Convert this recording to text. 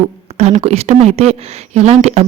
తనకు ఇష్టమైతే ఎలాంటి.